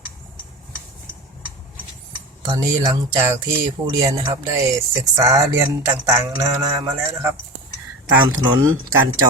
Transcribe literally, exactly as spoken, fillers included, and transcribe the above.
ตอนนี้หลังจากที่ผู้เรียนนะครับได้ศึกษาเรียนต่างๆ นานามาแล้วนะครับ ตามถนนการเจาะ